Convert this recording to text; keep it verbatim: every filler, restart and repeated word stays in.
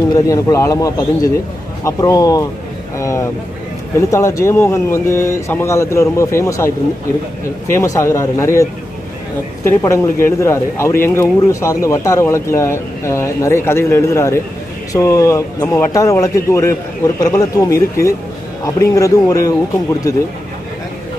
எனக்குள்ள ஆழமாக பதிஞ்சுது. அப்புறம் எழுத்தாளர் ஜெயமோகன் வந்து சமகாலத்தில் ரொம்ப ஃபேமஸ் ஆகிட்டு இரு ஃபேமஸ் ஆகுறாரு, நிறைய திரைப்படங்களுக்கு எழுதுறாரு. அவர் எங்கள் ஊர் சார்ந்த வட்டார வழக்கில் நிறைய கதைகள் எழுதுறாரு. ஸோ நம்ம வட்டார வழக்குக்கு ஒரு ஒரு பிரபலத்துவம் இருக்குது அப்படிங்கிறதும் ஒரு ஊக்கம் கொடுத்தது.